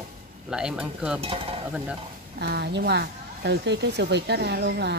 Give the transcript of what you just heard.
Là em ăn cơm ở bên đó. À, nhưng mà từ khi cái sự việc đó ra luôn là.